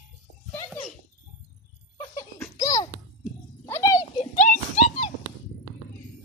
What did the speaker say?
Go.